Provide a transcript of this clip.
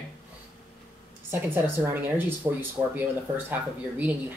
Second set of surrounding energies for you, Scorpio. In the first half of your reading, you